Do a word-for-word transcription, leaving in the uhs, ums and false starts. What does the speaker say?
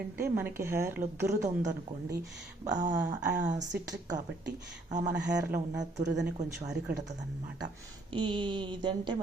అంటే మనకి హెయిర్లో దురద ఉందనుకోండి, సిట్రిక్ కాబట్టి మన హెయిర్లో ఉన్న దురదని కొంచెం అరికడుతుంది అనమాట. ఈ ఇదంటే.